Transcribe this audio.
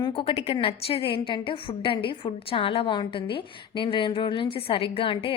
ఇంకొకటి ఇక్కడ నచ్చేది ఏంటంటే ఫుడ్ అండి. ఫుడ్ చాలా బాగుంటుంది. నేను 2 రోజుల నుంచి సరిగ్గా అంటే